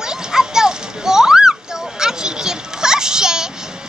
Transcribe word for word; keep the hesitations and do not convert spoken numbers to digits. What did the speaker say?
Of the water, and she can push it.